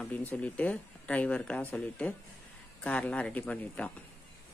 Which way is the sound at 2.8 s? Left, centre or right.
Centre.